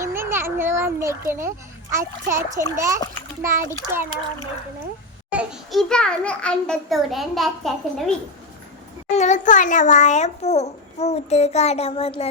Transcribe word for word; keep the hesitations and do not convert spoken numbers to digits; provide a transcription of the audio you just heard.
ഇന്ന് ഞങ്ങൾ വന്നേക്കണ് അച്ചാച്ചന്റെ നാടിക്കാണ് വന്നേക്കണ്. ഇതാണ് അണ്ടത്തോട് എന്റെ അച്ചാച്ചന്റെ വീട്. ഞങ്ങൾ കൊലവായ പൂ പൂത്ത് കാണാൻ വന്നത്.